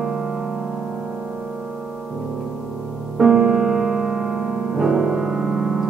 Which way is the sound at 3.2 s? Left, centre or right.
Centre.